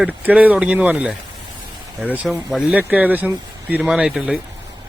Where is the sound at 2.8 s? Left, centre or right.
Right.